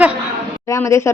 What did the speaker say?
घरामध्ये.